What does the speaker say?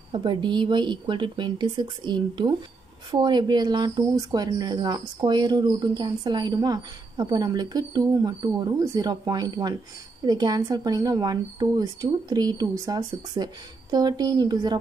அப்போ dy equal to 26 into 4 எப்படி எழுதலாம்? 2 ஸ்கொயர்னு எழுதலாம். ஸ்கொயரும் ரூட்டும் கேன்சல் ஆகிடுமா? அப்போ நம்மளுக்கு 2 மட்டும் வரும், 0.1. இதை கேன்சல் பண்ணிங்கன்னா 1 2 is 2, 3 2 are 6, 13 into 0.